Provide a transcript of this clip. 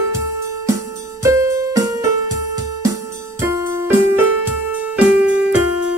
(no speech)